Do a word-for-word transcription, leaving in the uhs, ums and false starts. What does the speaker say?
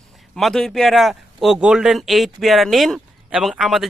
মাধবী পেয়ারা ও golden eight পেয়ারা নিন এবং আমাদের।